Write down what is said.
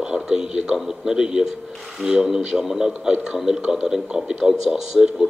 Հարկային եկամուտները եւ միևնույն ժամանակ այդքան էլ կատարենք կապիտալ ծախսեր, որ։